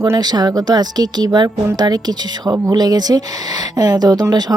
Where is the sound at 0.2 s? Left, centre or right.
Right.